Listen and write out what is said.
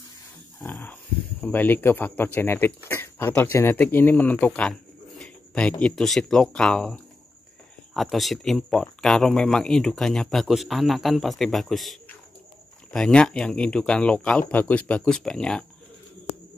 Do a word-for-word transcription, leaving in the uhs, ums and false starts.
Nah, kembali ke faktor genetik. Faktor genetik ini menentukan baik itu seed lokal atau seed import. Kalau memang indukannya bagus, anak kan pasti bagus. Banyak yang indukan lokal bagus-bagus banyak.